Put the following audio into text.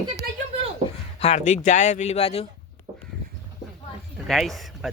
હાર્દિક જાય પેલી બાજુ. ગાઈસ.